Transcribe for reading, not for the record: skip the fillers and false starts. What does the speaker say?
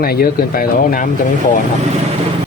ในเยอะเกินไปแล้วน้ำมันจะไม่พอนะครับ